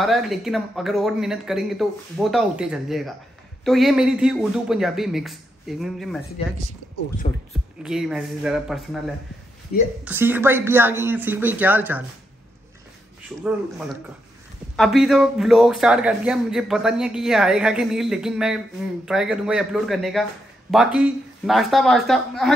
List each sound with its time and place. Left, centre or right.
0.0 s a man's voice: centre
7.2 s speech: left
7.8 s a man's voice: centre
9.7 s speech: left
10.0 s a man's voice: centre
13.3 s a man's voice: centre
14.8 s a man's voice: centre